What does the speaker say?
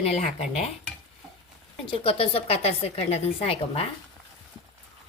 ಎಲ್ಲ ಹಾಕೊಂಡೆ. ಒಂಚೂರು ಕೊತ್ತಂಬರಿ ಸೊಪ್ಪು ಕತ್ತರಿಸ್ಕೊಂಡು ಅದನ್ನು ಸಹ ಹಾಕೊಂಬ.